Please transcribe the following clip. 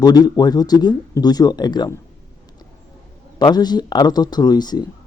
বডির ওয়েট হচ্ছে গিয়ে 201 গ্রাম। পাশাপাশি আরও তথ্য রয়েছে।